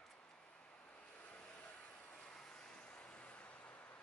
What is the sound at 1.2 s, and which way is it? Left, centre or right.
Vehicle, left.